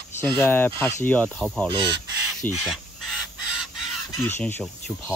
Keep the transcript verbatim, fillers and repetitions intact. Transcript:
现在怕是又要逃跑喽，试一下，一伸手就跑。